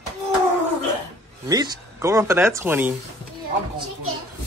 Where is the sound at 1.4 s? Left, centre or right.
Centre.